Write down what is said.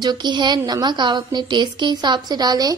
जो कि है नमक, आप अपने टेस्ट के हिसाब से डालें।